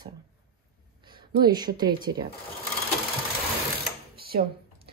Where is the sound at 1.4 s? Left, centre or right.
Centre.